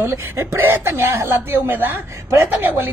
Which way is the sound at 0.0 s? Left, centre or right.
Right.